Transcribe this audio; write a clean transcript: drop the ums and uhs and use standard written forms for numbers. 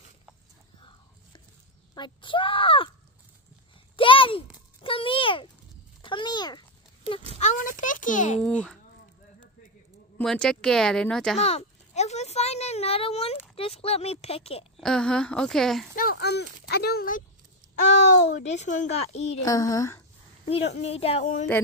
Macha! Daddy, come here. Come here. No, I want to pick it. โอ้เหมือนจะแก่เลยเนาะจ้ะ Mom, if we find another one, just let me pick it. เออฮะ โอเค No, I don't like. Oh, this one got eaten. เออฮะ We don't need that one. แต่